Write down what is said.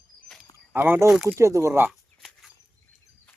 அவன்கிட்ட ஒரு குச்சி எடுத்து கொடுறான்.